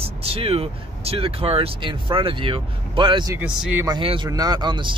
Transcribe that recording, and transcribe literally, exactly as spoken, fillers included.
two to the cars in front of you. But as you can see, my hands are not on the